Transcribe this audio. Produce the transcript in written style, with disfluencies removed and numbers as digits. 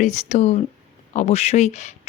তো অবশ্যই।